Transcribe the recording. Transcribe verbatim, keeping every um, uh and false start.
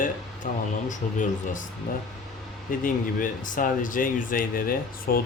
Tamamlamış oluyoruz aslında. Dediğim gibi sadece yüzeyleri soğudu.